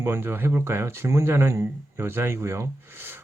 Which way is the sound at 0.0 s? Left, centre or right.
Right.